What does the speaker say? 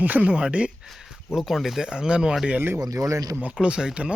ಅಂಗನವಾಡಿ ಉಳ್ಕೊಂಡಿದ್ದೆ. ಅಂಗನವಾಡಿಯಲ್ಲಿ ಒಂದು 7-8 ಮಕ್ಕಳು ಸಹಿತನೂ.